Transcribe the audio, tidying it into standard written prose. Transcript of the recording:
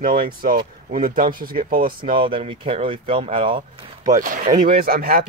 Snowing, so when the dumpsters get full of snow, then we can't really film at all. But anyways, I'm happy.